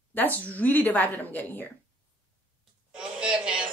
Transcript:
That's really the vibe that I'm getting here. Oh goodness.